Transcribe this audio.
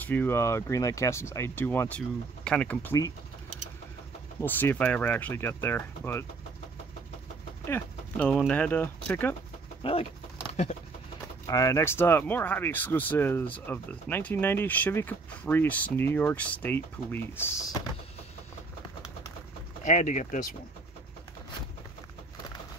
Few Greenlight castings I do want to kind of complete. We'll see if I ever actually get there, but yeah, another one I had to pick up. I like it. All right, next up, more hobby exclusives of the 1990 Chevy Caprice, New York State Police. Had to get this one.